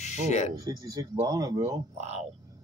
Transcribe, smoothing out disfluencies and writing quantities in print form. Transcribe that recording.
Shit. 66 Bonneville. Wow.